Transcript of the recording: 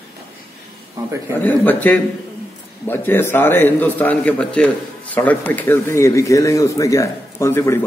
वहाँ पे। अरे बच्चे सारे हिंदुस्तान के बच्चे सड़क पे खेलते हैं, ये भी खेलेंगे, उसमें क्या है, कौन सी बड़ी बात।